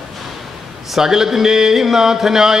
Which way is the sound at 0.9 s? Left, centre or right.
Centre.